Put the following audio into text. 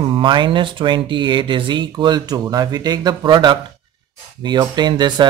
Minus 28 is equal to, now if we take the product, we obtain this